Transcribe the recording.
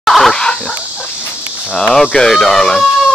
Okay, darling.